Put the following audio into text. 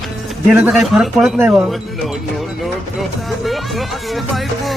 दिलं तर काही फरक पडत नाही बा.